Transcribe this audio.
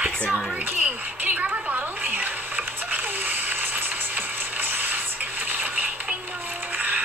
It's not working. Can you grab our bottle? Yeah. It's okay. It's gonna be okay. I know.